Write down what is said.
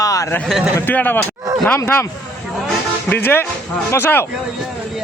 তুই একটা বসা। থাম থাম, ডিজে বসাও।